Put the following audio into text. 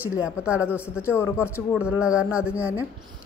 അപ്പോൾ തലേദിവസത്തെ ചോറ് കുറച്ച് കൂടുതലുള്ള കാരണം അത് ഞാൻ